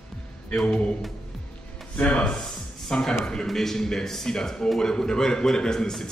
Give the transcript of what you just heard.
It will serve as some kind of illumination there to see that, oh, where the person is sitting.